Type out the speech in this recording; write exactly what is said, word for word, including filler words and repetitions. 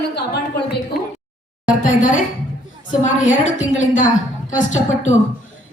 ಕಾಪಾಡಿಕೊಳ್ಬೇಕು. ಬರ್ತಾ ಇದ್ದಾರೆ. ಸುಮಾರು ಎರಡು ತಿಂಗಳಿಂದ ಕಷ್ಟಪಟ್ಟು.